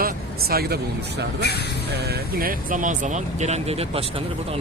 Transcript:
Saygıda bulunmuşlardı. Yine zaman zaman gelen devlet başkanları burada.